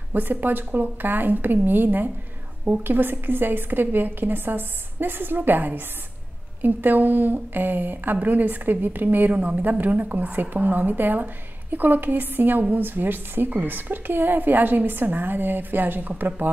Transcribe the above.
Você pode colocar, imprimir, né, o que você quiser escrever aqui nesses lugares. Então, a Bruna, eu escrevi primeiro o nome da Bruna, comecei com o nome dela e coloquei sim alguns versículos, porque é viagem missionária, é viagem com propósito.